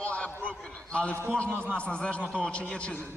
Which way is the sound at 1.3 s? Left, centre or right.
Centre.